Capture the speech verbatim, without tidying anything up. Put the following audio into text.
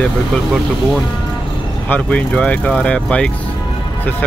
बिल्कुल पुरसकून, हर कोई इंजॉय कर रहा है। बाइक्स।